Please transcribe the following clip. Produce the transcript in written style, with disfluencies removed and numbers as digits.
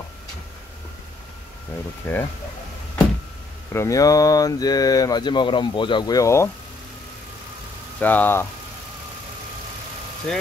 자, 이렇게. 그러면 이제 마지막으로 한번 보자고요. 자, 제일